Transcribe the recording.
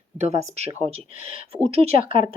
Do Was przychodzi. W uczuciach karta